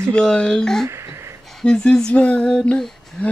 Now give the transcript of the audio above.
Fun. This is fun.